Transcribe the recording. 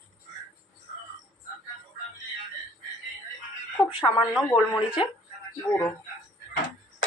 খুব সামান্য গোলমরিচের গুঁড়ো।